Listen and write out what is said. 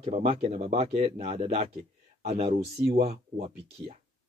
Mamake na babake na dadake, anaruhusiwa kuwapikia.